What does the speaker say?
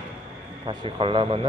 다시 가려면은.